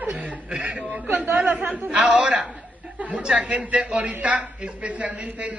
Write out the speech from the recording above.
Con todos los santos. Ahora, mucha gente ahorita, especialmente en